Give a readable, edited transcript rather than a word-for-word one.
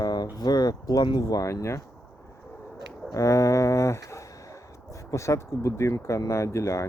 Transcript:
В планування, в посадку будинка на ділянці.